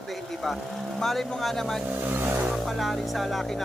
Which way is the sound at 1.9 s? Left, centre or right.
Right.